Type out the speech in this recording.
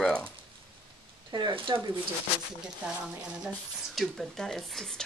Taylor, don't be ridiculous and get that on the end. That's stupid. That is just.